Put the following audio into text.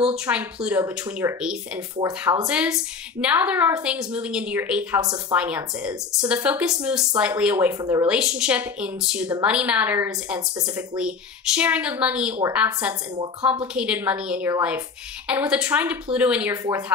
Trine Pluto between your 8th and 4th houses, now there are things moving into your 8th house of finances. So the focus moves slightly away from the relationship into the money matters and specifically sharing of money or assets and more complicated money in your life. And with a trine to Pluto in your 4th